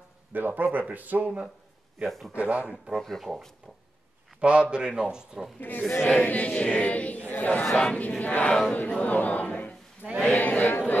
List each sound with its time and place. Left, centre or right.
0.3 s speech: right
2.0 s a man's voice: centre
2.3 s a man's voice: right
3.0 s speech: centre
4.4 s a man's voice: right
5.6 s chant: left
9.0 s chatter: left
10.1 s chant: left